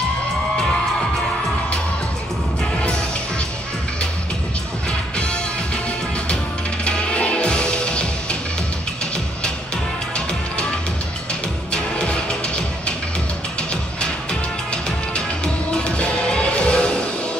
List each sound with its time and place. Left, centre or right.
5.1 s music: left
6.8 s music: left
11.7 s music: centre
14.7 s music: centre